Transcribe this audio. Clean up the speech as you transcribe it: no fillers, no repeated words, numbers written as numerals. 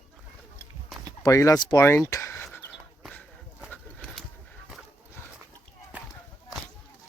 पहिलाच पॉईंट.